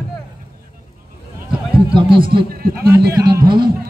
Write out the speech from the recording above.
काफी कम एज के इतने हैं, लेकिन अनुभवी।